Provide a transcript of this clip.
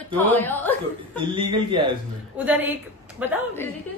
तो इलीगल क्या है इसमें? उधर एक बताओ।